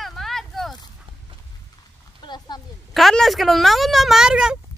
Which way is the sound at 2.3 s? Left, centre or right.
Left.